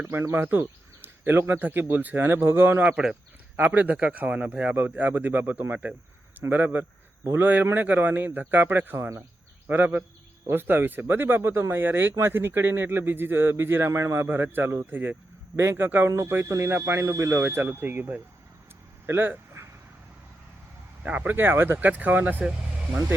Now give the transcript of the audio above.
ડિપાર્ટમેન્ટમાં હતું એ લોકોના થકી ભૂલ છે અને ભોગવવાનું આપણે, આપણે ધક્કા ખાવાના ભાઈ આ બધી બાબતો માટે, બરાબર? ભૂલો એમણે કરવાની, ધક્કા આપણે ખાવાના, બરાબર? વસ્તુ આવી છે બધી બાબતોમાં યાર. એકમાંથી નીકળીને એટલે બીજી બીજી રામાયણ મહાભારત ચાલુ થઈ જાય. બેંક અકાઉન્ટનું પૈતું એના પાણીનું બિલ હવે ચાલુ થઈ ગયું ભાઈ. એટલે આપણે કંઈ આવા ધક્કા જ ખાવાના છે? મને તો.